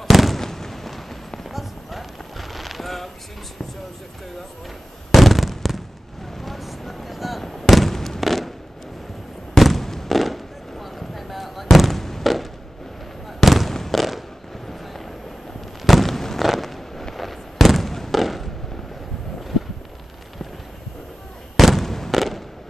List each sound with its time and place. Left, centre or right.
0.1 s fireworks: centre
0.4 s a sound: centre
5.1 s fireworks: centre
9.5 s fireworks: centre
15.8 s a sound: centre
16.4 s fireworks: centre
21.5 s fireworks: centre